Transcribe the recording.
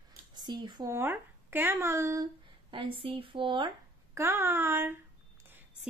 C for camel and C for car.